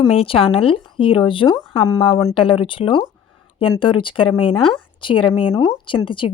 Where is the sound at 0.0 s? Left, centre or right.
Left.